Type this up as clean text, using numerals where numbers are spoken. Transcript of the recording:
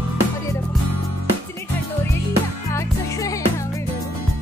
और ये देखो इतनी ठंड हो रही है कि आग सेक रहे हैं यहाँ पे। देखो।